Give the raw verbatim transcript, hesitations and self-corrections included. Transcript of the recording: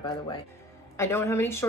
By the way. I don't have any short.